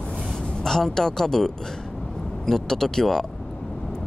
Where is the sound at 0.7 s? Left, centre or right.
Centre.